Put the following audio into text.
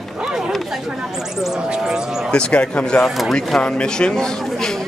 This guy comes out for recon missions.